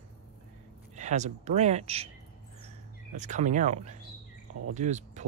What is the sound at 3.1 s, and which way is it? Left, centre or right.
Speech, centre.